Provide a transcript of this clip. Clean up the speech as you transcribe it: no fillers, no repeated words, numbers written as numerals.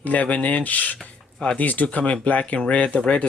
11 inch. These do come in black and red. The red